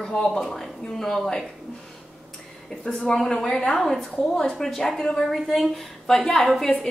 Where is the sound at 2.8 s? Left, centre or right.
Centre.